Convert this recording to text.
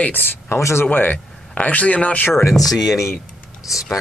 How much does it weigh? I actually am not sure. I didn't see any specs.